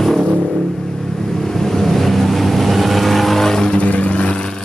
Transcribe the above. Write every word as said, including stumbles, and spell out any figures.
(no speech)